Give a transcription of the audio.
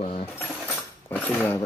Quá trình.